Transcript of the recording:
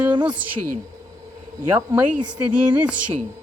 Şeyin, yapmayı istediğiniz şeyin.